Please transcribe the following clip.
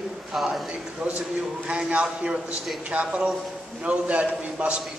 I think those of you who hang out here at the state capitol know that we must be